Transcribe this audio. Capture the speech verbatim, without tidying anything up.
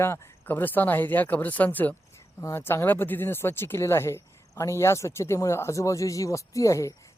कब्रस्तान आहे, या कब्रस्तानचं अ, चांगल्या पद्धतीने स्वच्छ केलेलं आहे आणि या स्वच्छतेमुळे आजूबाजूची जी वस्ती आहे.